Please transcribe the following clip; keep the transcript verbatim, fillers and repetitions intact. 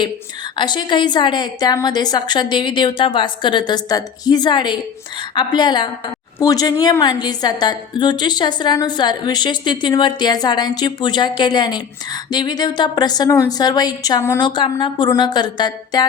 असे काही झाडे आहेत, त्यामध्ये साक्षात देवी देवता वास करत असतात. ही झाडे आपल्याला पूजनीय मानली जातात. ज्योतिषशास्त्रानुसार विशेष तिथींवरती या झाडांची पूजा केल्याने देवी देवता प्रसन्न होऊन सर्व इच्छा, मनोकामना पूर्ण करतात. त्या.